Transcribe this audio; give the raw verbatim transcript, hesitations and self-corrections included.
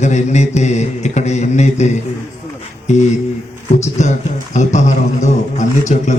దగ్గర ఎన్నైతే ఇక్కడ ఎన్నైతే ఈ ఉచిత అల్పాహారం ఉందో అన్ని చోట్ల.